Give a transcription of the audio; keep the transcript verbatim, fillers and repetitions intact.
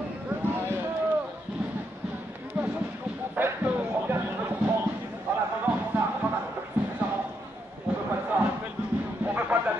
De toute façon, je comprends pas. En attendant, on a, on en a compris suffisamment. On veut pas de ça. On veut pas de la